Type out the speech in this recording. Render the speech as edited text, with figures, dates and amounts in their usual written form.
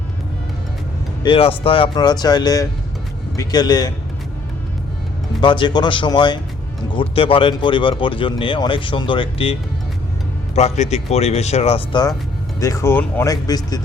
এই রাস্তায় আপনারা চাইলে বিকেলে বা যে কোনো সময় ঘুরতে পারেন পরিবার পরিজন নিয়ে। অনেক সুন্দর একটি প্রাকৃতিক পরিবেশের রাস্তা। দেখুন, অনেক বিস্তৃত।